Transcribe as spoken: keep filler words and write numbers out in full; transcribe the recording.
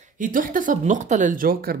هي تحتسب نقطة للجوكر.